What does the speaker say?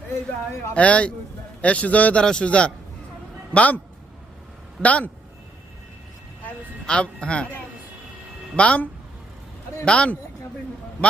এই এই সোজা হয়ে দাঁড়াও, সোজা। বাম ডান, হ্যাঁ, বাম ডান।